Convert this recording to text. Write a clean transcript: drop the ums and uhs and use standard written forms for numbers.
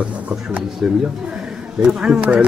أوقاف الشؤون الإسلامية. يعني.